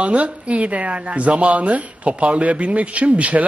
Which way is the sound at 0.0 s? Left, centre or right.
Right.